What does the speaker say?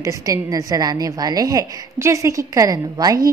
Contestant नजर आने वाले हैं, जैसे कि करण वाही।